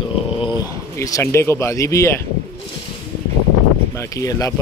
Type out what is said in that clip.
तो इस संडे को बाजी भी है। बाकी अल्लाह।